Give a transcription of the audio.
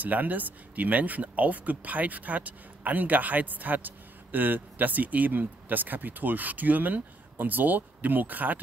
Landes die Menschen aufgepeitscht hat, angeheizt hat, dass sie eben das Kapitol stürmen und so demokratisch.